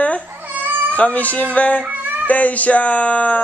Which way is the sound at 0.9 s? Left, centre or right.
Left.